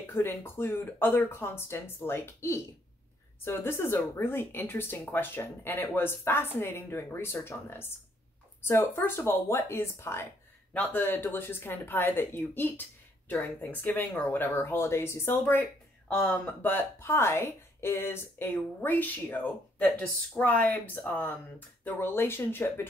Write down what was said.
It could include other constants like e. So this is a really interesting question, and it was fascinating doing research on this. So first of all, what is pi? Not the delicious kind of pie that you eat during Thanksgiving or whatever holidays you celebrate, but pi is a ratio that describes the relationship between